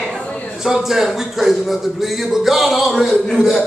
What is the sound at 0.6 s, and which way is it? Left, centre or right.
A man's voice, centre.